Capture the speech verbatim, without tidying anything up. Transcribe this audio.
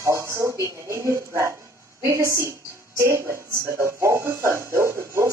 Also, being an Indian brand, we received tailwinds with a vocal for local.